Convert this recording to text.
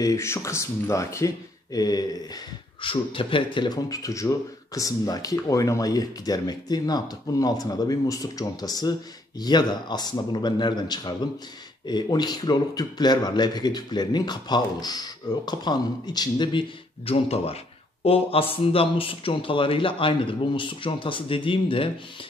Şu kısmındaki şu tepe telefon tutucu kısımdaki oynamayı gidermekti. Ne yaptık? Bunun altına da bir musluk contası ya da aslında bunu ben nereden çıkardım? 12 kiloluk tüpler var. LPG tüplerinin kapağı olur. O kapağın içinde bir conta var. O aslında musluk contalarıyla aynıdır. Bu musluk contası dediğimde